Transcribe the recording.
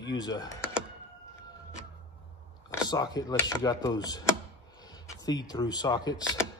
Use a socket unless you got those feedthrough sockets.